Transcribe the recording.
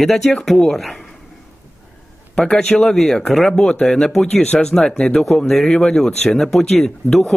И до тех пор, пока человек, работая на пути сознательной духовной революции, на пути духовной